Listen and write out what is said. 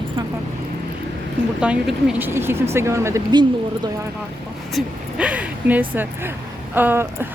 Buradan yürüdüm ya, iyi ki kimse görmedi. 1000 doları doyar galiba. Neyse.